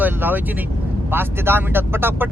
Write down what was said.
लावायची नाही. 5 ते 10 मिनिटात पटापट.